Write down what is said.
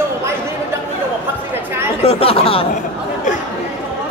វាយស៊ីមិនដឹងយកមកផឹកស៊ីតែឆ្កែ។